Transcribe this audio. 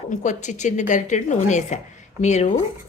ఇంకొచ్చి చిన్న గరిటెడు నూనె వేసా. మీరు.